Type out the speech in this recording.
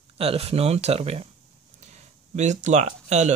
ألف نون تربيع، بيطلع ألف.